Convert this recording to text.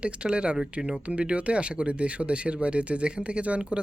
টেক্সটাইলের আরও একটি নতুন ভিডিওতে। আশা করি দেশ ও দেশের বাইরে যে যেখান থেকে জয়েন করে।